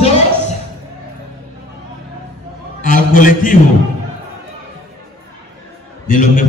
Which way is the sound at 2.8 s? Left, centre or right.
Left.